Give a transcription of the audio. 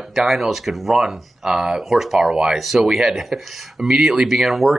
dynos could run horsepower-wise. So we had to immediately begin